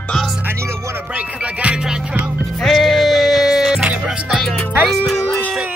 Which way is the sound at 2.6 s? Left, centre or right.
Centre.